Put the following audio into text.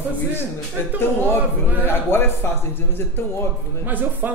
Fazer. Isso, né? É tão óbvio, né? Agora é fácil de dizer, mas é tão óbvio, né? Mas eu falo.